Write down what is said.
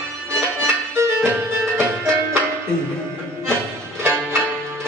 إيه.